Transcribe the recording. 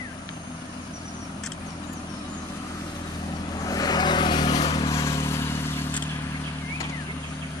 (no speech)